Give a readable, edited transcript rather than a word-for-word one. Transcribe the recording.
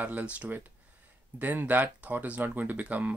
Parallels to it, then that thought is not going to become